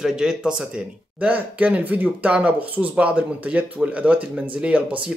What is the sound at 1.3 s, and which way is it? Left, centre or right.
Speech, right.